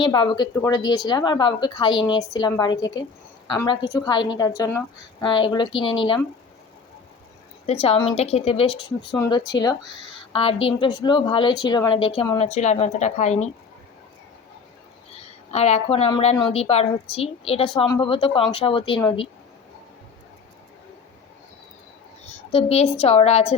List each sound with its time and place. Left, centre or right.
0.0 s a woman's voice: centre
7.7 s a woman's voice: left
15.1 s a woman's voice: left
22.3 s a woman's voice: left